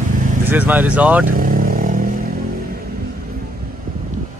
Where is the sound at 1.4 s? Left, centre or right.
Right.